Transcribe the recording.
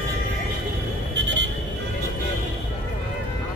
(no speech)